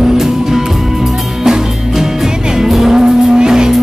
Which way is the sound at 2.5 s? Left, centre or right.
Centre.